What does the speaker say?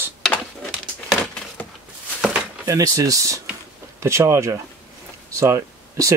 And this is the charger. So it says